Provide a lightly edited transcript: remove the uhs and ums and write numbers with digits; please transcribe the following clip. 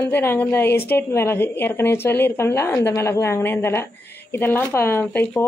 வந்து நாங்கள் இந்த எஸ்டேட் மிளகு ஏற்கனவே சொல்லியிருக்கோம்ல, அந்த மிளகு வாங்கினேன். இதெல்லாம் போய்.